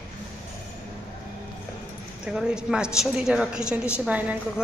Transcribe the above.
ତାଙ୍କର ଏଇଠି ମାଛ ଦୁଇଟା ରଖିଛନ୍ତି ସେ ଭାଇନାଙ୍କ ଘର।